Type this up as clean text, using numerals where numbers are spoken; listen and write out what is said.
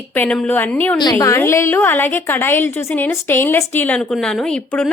పెనంలు అన్ని ఉన్నాయి. బాండ్లీలు అలాగే కడాయిలు చూసి నేను స్టెయిన్లెస్ స్టీల్ అనుకున్నాను. ఇప్పుడున్న